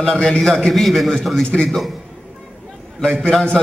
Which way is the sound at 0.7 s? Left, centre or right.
Centre.